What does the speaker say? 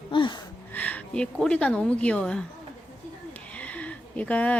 얘 꼬리가 너무 귀여워요. 얘가.